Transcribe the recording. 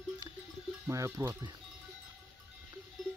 Mai aproape.